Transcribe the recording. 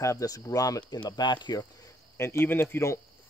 Have this grommet in the back here, and even if you don't